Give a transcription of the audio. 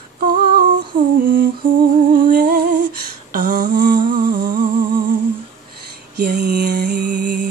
Oh, yeah. Oh, yeah, yeah.